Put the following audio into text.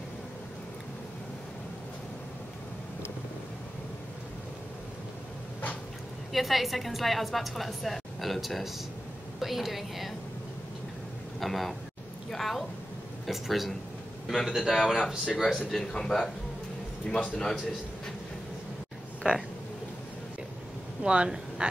You're 30 seconds late. I was about to call it a sit. Hello, Tess. What are you doing here? I'm out. You're out? Of prison. Remember the day I went out for cigarettes and didn't come back? You must have noticed. Go. 1.